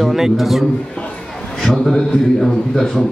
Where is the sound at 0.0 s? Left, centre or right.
Centre.